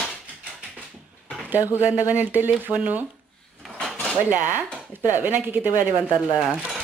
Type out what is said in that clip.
Está jugando con el teléfono. Hola. Espera, ven aquí que te voy a levantar la...